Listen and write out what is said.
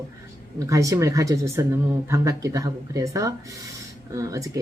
관심을 가져줘서 너무 반갑기도 하고 그래서 어저께.